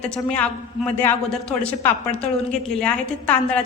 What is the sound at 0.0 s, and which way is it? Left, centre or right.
A woman's voice, centre.